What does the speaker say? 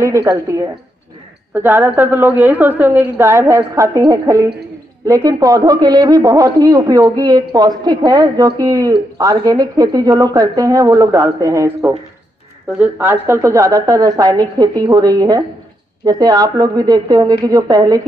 निकलती है। तो ज़्यादातर तो लोग यही सोचते होंगे कि गाय भैंस खाती है खली, लेकिन पौधों के लिए भी बहुत ही उपयोगी एक पौष्टिक है, जो कि ऑर्गेनिक खेती जो लोग करते हैं वो लोग डालते हैं इसको। तो आजकल तो ज़्यादातर रासायनिक खेती हो रही है। जैसे आप लोग भी देखते होंगे कि जो पहले की